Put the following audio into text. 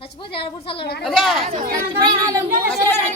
అదే.